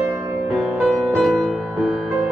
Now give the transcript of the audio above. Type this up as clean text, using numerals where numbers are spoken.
(no speech)